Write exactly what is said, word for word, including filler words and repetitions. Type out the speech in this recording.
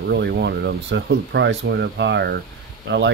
Really wanted them, so the price went up higher. But I like.